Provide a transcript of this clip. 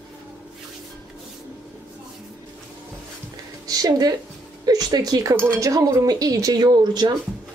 Şimdi 3 dakika boyunca hamurumu iyice yoğuracağım.